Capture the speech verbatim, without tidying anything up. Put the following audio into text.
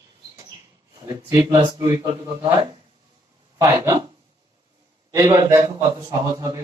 তাহলে three plus two equal to কত হয়? ফাইভ। হ্যাঁ, এইবার দেখো কত সহজ হবে।